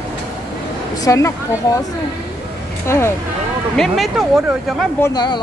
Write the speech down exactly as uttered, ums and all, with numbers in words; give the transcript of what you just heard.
Sao nó có khó sao? Ờ, mấy mấy tôi order cho mấy bốn này.